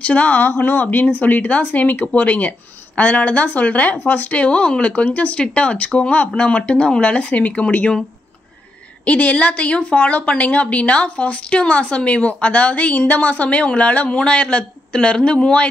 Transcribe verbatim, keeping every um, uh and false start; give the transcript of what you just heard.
தான் ஆகணும் அப்படின்னு சொல்லிட்டு தான் சேமிக்க போகிறீங்க. அதனால தான் சொல்கிறேன், ஃபஸ்ட்டேவும் உங்களுக்கு கொஞ்சம் ஸ்ட்ரிக்டாக வச்சுக்கோங்க. அப்படின்னா மட்டும்தான் உங்களால் சேமிக்க முடியும். இது எல்லாத்தையும் ஃபாலோ பண்ணீங்க அப்படின்னா ஃபஸ்ட்டு மாதமேவும், அதாவது இந்த மாதமே உங்களால் மூணாயிரத்துலேருந்து மூவாயிரத்தி.